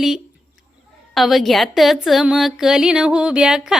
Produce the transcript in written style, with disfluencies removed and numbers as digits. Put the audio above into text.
अवघ्यात चमकलीन उभ्या.